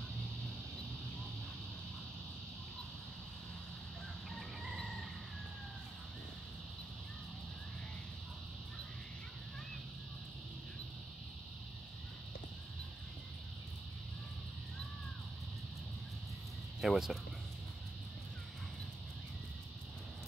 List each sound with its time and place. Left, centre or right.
4.3 s chicken: centre
16.8 s speech: centre